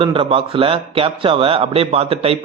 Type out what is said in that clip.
பாக்ஸ்ல கேப்சாவை அப்படியே பார்த்து டைப்.